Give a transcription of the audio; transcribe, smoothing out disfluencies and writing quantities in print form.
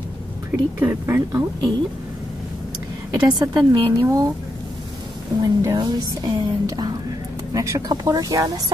Pretty good for an 08. It does have the manual windows and an extra cup holder here on the side.